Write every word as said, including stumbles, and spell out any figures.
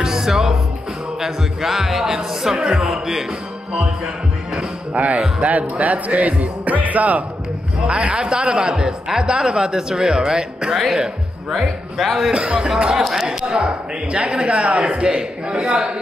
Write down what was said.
Yourself as a guy and suck your own dick. All right, that that's crazy. So, I, I've thought about this. I've thought about this for real, right? Right? Yeah. Right? Valid fucking question. Right? Jacking a guy off is gay.